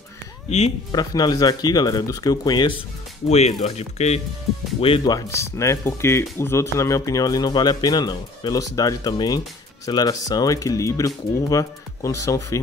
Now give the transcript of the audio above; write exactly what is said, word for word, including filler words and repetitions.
E para finalizar aqui, galera, dos que eu conheço, o Edward, porque o Edwards, né? Porque os outros, na minha opinião, ali não vale a pena não. Velocidade também, aceleração, equilíbrio, curva, condução firme.